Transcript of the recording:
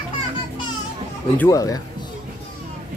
Menjual ya.